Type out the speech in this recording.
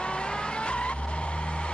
(no speech)